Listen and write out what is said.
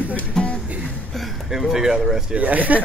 We haven't figured out the rest yet. Yeah.